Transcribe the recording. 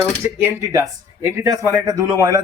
হচ্ছে anti dust. Anti dust মানে একটা ধুলো ময়লা।